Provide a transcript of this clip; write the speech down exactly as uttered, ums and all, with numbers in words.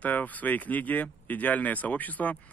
В своей книге «Идеальное сообщество».